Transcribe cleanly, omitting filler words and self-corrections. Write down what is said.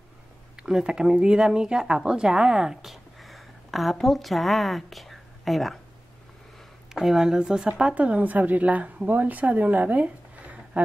Nuestra querida amiga Applejack. Applejack. Ahí va. Ahí van los dos zapatos. Vamos a abrir la bolsa de una vez. A